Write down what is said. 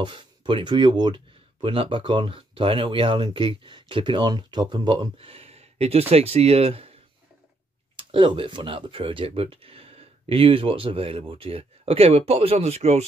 Off, putting it through your wood, putting that back on, tying it up with your Allen key, clipping it on top and bottom. It just takes the a little bit of fun out of the project, but you use what's available to you. Okay, we'll pop this on the scroll.